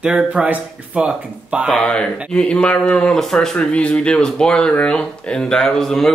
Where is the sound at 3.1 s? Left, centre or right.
Centre.